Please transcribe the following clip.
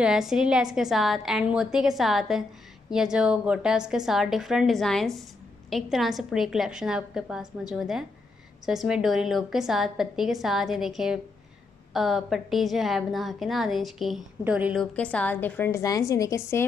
जो है सिरी लेस के साथ एंड मोती के साथ या जो गोटा है उसके साथ डिफरेंट डिज़ाइंस, एक तरह से पूरी कलेक्शन आपके पास मौजूद है। सो इसमें डोरी लूप के साथ, पत्ती के साथ, ये देखिए पट्टी जो है बना के ना आधा इंच की डोरी लूप के साथ डिफरेंट डिज़ाइन, ये देखिए सेम।